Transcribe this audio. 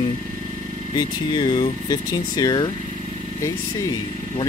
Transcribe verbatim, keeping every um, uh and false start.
B T U fifteen S E E R A C.